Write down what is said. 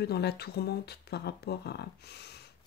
Dans la tourmente par rapport à,